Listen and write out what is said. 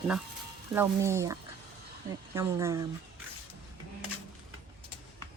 เนาะเรามีอ่ะ งามๆ